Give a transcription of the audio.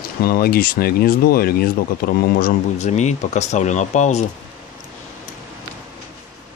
Аналогичное гнездо или гнездо, которое мы можем будет заменить. Пока ставлю на паузу.